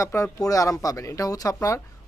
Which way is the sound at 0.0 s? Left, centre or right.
Left.